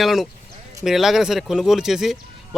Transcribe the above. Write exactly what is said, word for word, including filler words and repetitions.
మీరు ఎలాగైనా సరే కొనుగోలు చేసి.